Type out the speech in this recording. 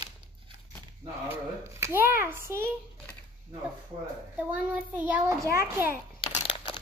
No, really? Yeah, see? No way. The one with the yellow jacket.